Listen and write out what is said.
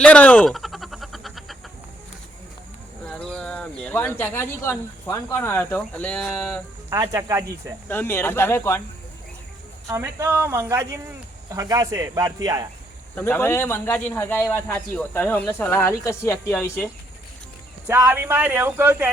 લે રહ્યો. કોણ ચકાજી? કોણ ફોન કોણ આવ્યો તો? એટલે આ ચકાજી છે. તમે અને તમે કોણ? અમે તો મંગાજી હગા છે, બહારથી આયા. તમે તમે મંગાજી હગા એ વાત સાચી હો. તમે અમને સલાહ આલી કશી એક્ટિવા વિશે? ચાવીમાં રહેવું કહ્યું.